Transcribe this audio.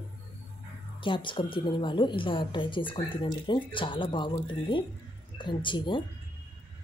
Capsicum తినని వాళ్ళు ఇలా ట్రై చేసుకొని తినండి ఫ్రెండ్స్, చాలా బాగుంటుంది క్రంచీగా.